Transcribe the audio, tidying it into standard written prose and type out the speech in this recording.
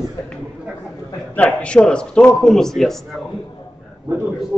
Так, еще раз, кто хумус ест?